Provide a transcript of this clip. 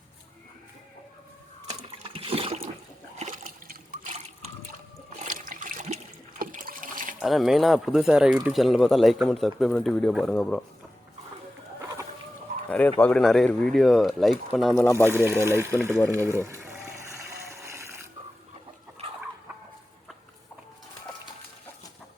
ஆனால் மெயினாக புதுசாக யாராவது யூடியூப் சேனலில் பார்த்தா like, comment, subscribe பண்ணிட்டு வீடியோ பாருங்கள் ப்ரோ. நிறைய பேர் பார்க்கக்கூடிய நிறைய பேர் வீடியோ லைக் பண்ணாமலாம் பார்க்குறேன் ப்ரோ. லைக் பண்ணிட்டு பாருங்கள் ப்ரோ.